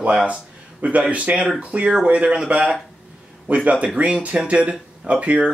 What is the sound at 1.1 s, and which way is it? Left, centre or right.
Speech, right.